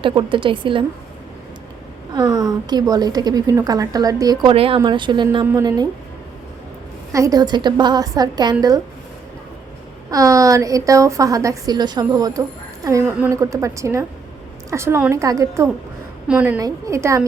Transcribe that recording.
করতে চাইছিলাম, কি বলে এটাকে, বিভিন্ন কালার টালার দিয়ে করে, আমার আসলে নাম মনে নেই। আর এটা হচ্ছে একটা বাস আর ক্যান্ডেল। আর এটাও ফাহাদ আঁকছিল সম্ভবত, আমি মনে করতে পারছি না, আসলে অনেক আগের তো মনে নাই। এটা আমি।